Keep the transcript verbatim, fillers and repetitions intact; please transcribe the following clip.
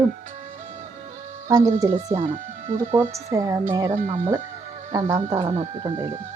ഭയങ്കര ജലസിയാണ്. ഒരു കുറച്ച് നേരം നമ്മൾ രണ്ടാമത്തെ ആളെ നോക്കിയിട്ടുണ്ടെങ്കിൽ.